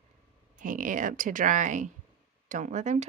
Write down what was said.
Hang it up to dry. Don't let them